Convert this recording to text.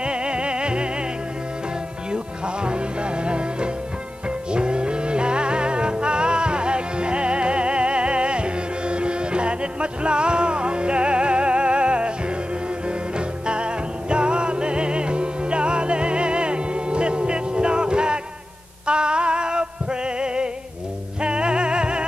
You come back. Now I can't stand it much longer. And darling, darling, this is no act I pray.